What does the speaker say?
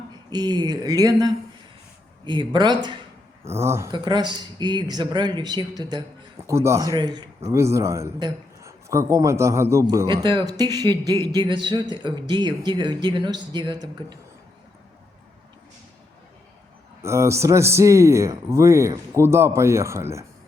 И Лена, и брат как раз, и их забрали всех туда. Куда? В Израиль. В Израиль. Да. В каком это году было? Это в 1999 году. С России вы куда поехали?